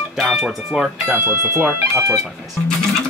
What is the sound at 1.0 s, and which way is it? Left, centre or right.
Speech, right.